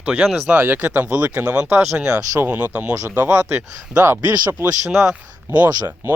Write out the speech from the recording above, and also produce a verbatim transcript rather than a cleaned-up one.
То я не знаю, яке там велике навантаження, що воно там може давати. Да, більша площина може, може.